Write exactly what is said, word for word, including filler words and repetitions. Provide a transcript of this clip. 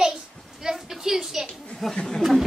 Restitution.